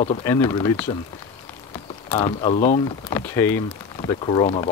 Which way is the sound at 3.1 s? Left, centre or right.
Centre.